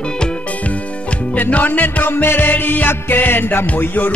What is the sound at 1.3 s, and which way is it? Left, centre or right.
Music, left.